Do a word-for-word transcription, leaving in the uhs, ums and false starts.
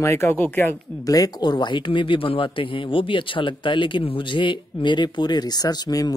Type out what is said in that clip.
सनमाइका को क्या ब्लैक और वाइट में भी बनवाते हैं, वो भी अच्छा लगता है। लेकिन मुझे मेरे पूरे रिसर्च में।